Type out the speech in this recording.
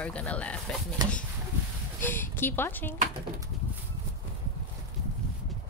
Are gonna laugh at me. Keep watching.